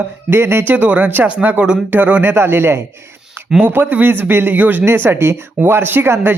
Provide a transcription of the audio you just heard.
देण्याचे धोरण शासनाकडून ठरवण्यात आलेले आहे. मोफत वीज बिल योजनेसाठी वार्षिक अंदाजे.